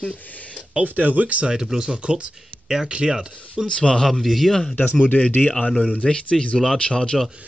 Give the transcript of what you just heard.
Auf der Rückseite bloß noch kurz erklärt. Und zwar haben wir hier das Modell DA69 Solar Charger.